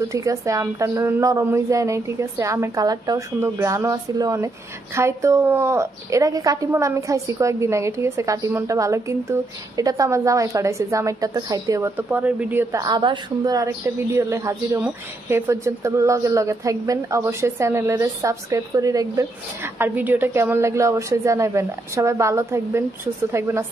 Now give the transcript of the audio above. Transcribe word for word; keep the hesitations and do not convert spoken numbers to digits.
ঠিক আছে, আমটা নরম হয়ে যায় নাই, ঠিক আছে। আমের কালারটাও সুন্দর, গ্রানও আসছিল অনেক। খাই তো এর আগে কাটিমন আমি খাইছি কয়েকদিন আগে, ঠিক আছে। কাটিমনটা ভালো, কিন্তু এটা তো আমার জামাই পাঠাইছে, জামাইটা তো খাইতে হবে। তো পরের ভিডিওতে আবার সুন্দর আরেকটা ভিডিও লয়ে হাজির হবো। সে পর্যন্ত লগে লগে থাকবেন, অবশ্যই চ্যানেলের সাবস্ক্রাইব করে রাখবেন, আর ভিডিওটা কেমন লাগলে অবশ্যই জানাবেন। সবাই ভালো থাকবেন, সুস্থ থাকবেন।